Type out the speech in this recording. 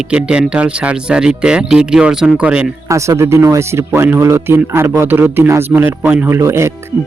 থেকে dental সার্জারিতে degree অর্জন করেন। আসাদুদ্দিন ওয়াইসির পয়েন্ট হলো 3 আর বদরুদ্দিন আজমলের পয়েন্ট হলো 1।